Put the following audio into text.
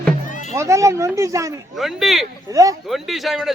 முதல்ல நொண்டி சாமி. நொண்டி. இது? நொண்டி சாமியோட.